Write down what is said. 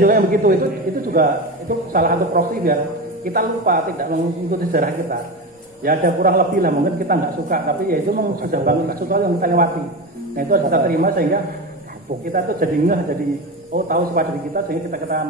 Juga yang begitu, itu juga itu salah satu proxy biar kita lupa tidak mengikuti sejarah kita. Ya ada kurang lebih lah, mungkin kita nggak suka, tapi ya itu memang sudah banget sesuatu yang kita lewati. Nah itu harus kita terima sehingga kita tuh jadi ngeh, jadi oh tahu siapa diri kita, sehingga kita.